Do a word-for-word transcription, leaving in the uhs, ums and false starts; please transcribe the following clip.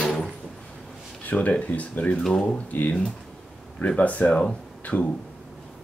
Show that he's very low in red blood cell two.